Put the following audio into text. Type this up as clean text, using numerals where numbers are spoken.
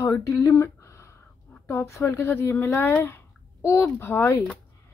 दिल्ली में top foil के साथ ये मिला है। ओ भाई।